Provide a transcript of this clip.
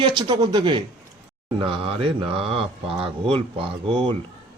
যাচ্ছে তখন থেকে। না রে না, পাগল পাগল।